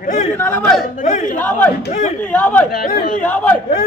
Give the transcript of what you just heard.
940, 950, 950, 950.